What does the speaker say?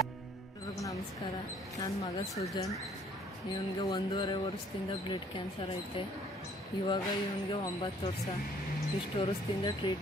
ಎಲ್ರಿಗೂ ನಮಸ್ಕಾರ. ನನ್ನ ಮಗ ಸುಜನ್, ಇವನಿಗೆ 1.5 ವರ್ಷದಿಂದ ಬ್ಲಡ್ ಕ್ಯಾನ್ಸರ್ ಐತೆ. ಇವಾಗ ಇವನಿಗೆ 9 ವರ್ಷ. ಇಷ್ಟು ವರ್ಷದಿಂದ.